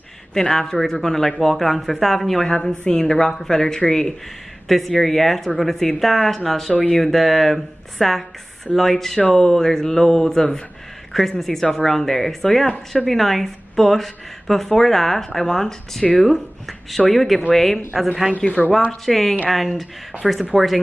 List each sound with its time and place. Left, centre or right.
0.3 s speech: centre
2.4 s speech: centre
18.9 s speech: centre